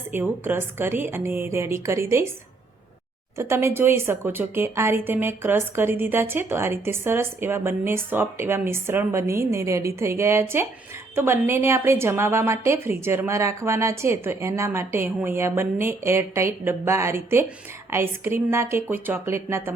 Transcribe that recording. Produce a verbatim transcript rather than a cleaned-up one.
એવું ક્રશ કરી અને રેડી કરી દઈશ. તો તમે જોઈ શકો છો કે આ રીતે મેં ક્રશ કરી દીધા છે. તો આ રીતે સરસ એવા બંને સોફ્ટ એવા મિશ્રણ બનીને રેડી થઈ ગયા છે. તો બંનેને આપણે જમાવવા માટે ફ્રીઝરમાં રાખવાના છે. તો એના માટે હું અહીંયા બંને એરટાઈટ ડબ્બા આ રીતે આઈસ્ક્રીમના કે કોઈ ચોકલેટના.